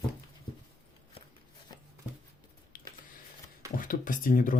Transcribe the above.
Ой, тут постійні дрони.